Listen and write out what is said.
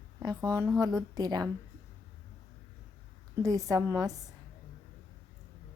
এখন হলুদ দিরাম 2 চামচ।